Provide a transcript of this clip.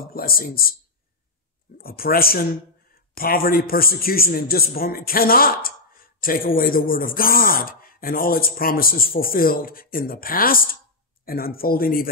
Blessings. Oppression, poverty, persecution, and disappointment cannot take away the word of God and all its promises fulfilled in the past and unfolding even.